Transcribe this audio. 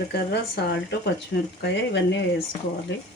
జీలకర్ర, సాల్ట్, పచ్చిమిరపకాయ ఇవన్నీ వేసుకోవాలి.